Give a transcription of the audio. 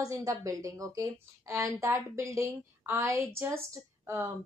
In the building, okay, and that building I just